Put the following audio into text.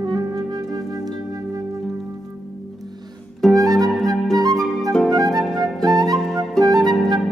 (no speech)